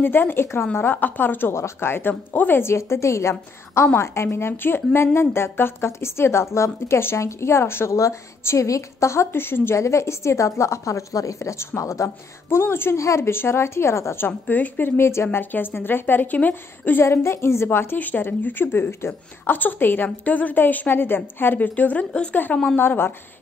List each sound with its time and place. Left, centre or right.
0.0 s speech: left
1.5 s speech: left
2.6 s a woman's voice: left
7.9 s a woman's voice: left
9.8 s a woman's voice: left
12.9 s a woman's voice: left
17.0 s a woman's voice: left